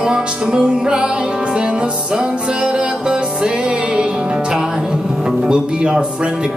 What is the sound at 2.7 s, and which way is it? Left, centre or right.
Music, centre.